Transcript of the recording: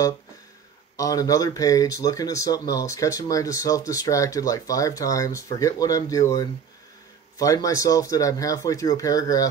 up on another page, looking at something else, catching myself distracted like 5 times, forget what I'm doing, find myself that I'm halfway through a paragraph.